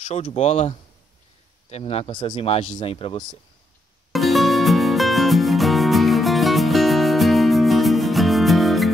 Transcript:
Show de bola. Terminar com essas imagens aí para você.